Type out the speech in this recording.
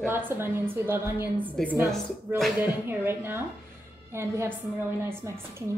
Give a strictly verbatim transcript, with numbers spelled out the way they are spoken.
Lots of onions. We love onions. Big It smells list. Really good in here right now. And we have some really nice Mexican